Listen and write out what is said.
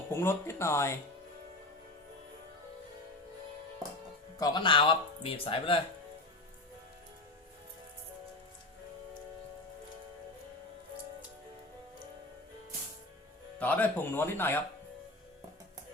ปรุงรสนิดหน่อย กรอบมะนาวครับบีบใส่ไปเลย ต่อด้วยผงนัวนิดหน่อยครับ